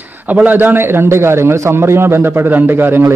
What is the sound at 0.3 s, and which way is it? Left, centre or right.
A man's voice, right.